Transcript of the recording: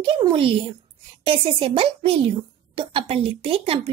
के मूल्य, assessable value. तो अपन लिखते हैं।